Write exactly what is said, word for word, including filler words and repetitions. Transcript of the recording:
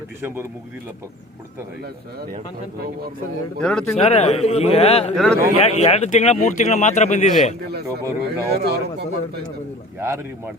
December ಮುಗ್ದಿಲ್ಲಪ್ಪ, ಕೊಡ್ತಾರ ಈಗ? ಎರಡು ತಿಂಗಳು. ಸರ್, ಈಗ ಎ- ಎರಡು ತಿಂಗಳ ಮೂರು ತಿಂಗಳ ಮಾತ್ರ ಬಂದಿದೆ. ಅಕ್ಟೋಬರ್, ನವೆಂಬರ್ ಯಾರು ಮಾಡ್ತಾರೆ?